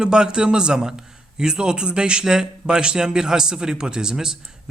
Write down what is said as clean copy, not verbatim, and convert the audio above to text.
Baktığımız zaman %35 ile başlayan bir H0 hipotezimiz.